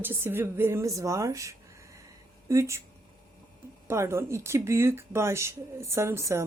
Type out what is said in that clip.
Sivri biberimiz var. 3 pardon 2 büyük baş sarımsağımız.